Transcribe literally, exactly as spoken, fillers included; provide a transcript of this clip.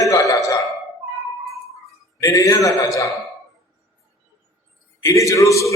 ကလာကြနေနေရကလာကြဒီနေ့ကျွန်တော်တို့ဆု။